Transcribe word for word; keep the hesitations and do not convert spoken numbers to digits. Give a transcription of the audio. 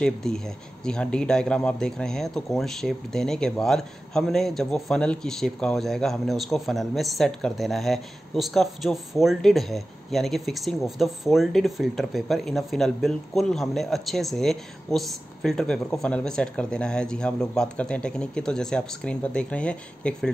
Shape दी है। जी हाँ, D diagram आप देख रहे हैं। तो कोन शेप देने के बाद हमने जब वो फ़नल की शेप का हो जाएगा, हमने उसको फ़नल में सेट कर देना है। तो उसका जो फोल्डेड है, यानी कि fixing of the folded filter paper in a funnel, बिल्कुल हमने अच्छे से उस फिल्टर पेपर को फ़नल में सेट कर देना है। जी हाँ, हम लोग बात करते हैं टेक्निक की। तो जैसे आप स्क्रीन पर देख रहे हैं कि एक।